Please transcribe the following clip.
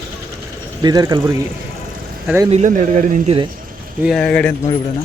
ಬೀದರ್ ಕಲಬುರಗಿ. ಅದಾಗಿ ಇಲ್ಲೊಂದು ಎರಡು ಗಾಡಿ ನಿಂತಿದೆ. ಇವು ಯಾವ ಗಾಡಿ ಅಂತ ನೋಡಿಬಿಡೋಣ.